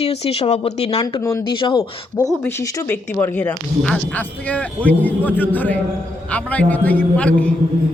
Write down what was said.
সভাপতি নান্টু নন্দী সহ বহু বিশিষ্ট ব্যক্তিবর্গেরা। আজ থেকে 35 বছর ধরে আমরা এই নেতাজি পার্কে।